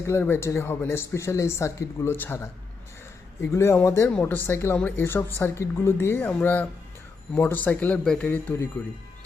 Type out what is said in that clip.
Battery হবে না, specially এই সার্কিটগুলো ছাড়া। এগুলো আমাদের মোটরসাইকেল, আমরা এসব সার্কিটগুলো দিয়ে আমরা মোটরসাইকেলের ব্যাটারি তৈরি করি।